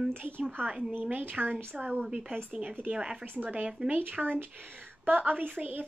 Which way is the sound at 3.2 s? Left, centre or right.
Right.